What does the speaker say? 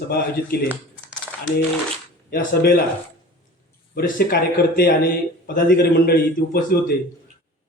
सभा आयोजित केली आणि या सभेला बरेचसे कार्यकर्ते आणि पदाधिकारी मंडळी इथे उपस्थित होते.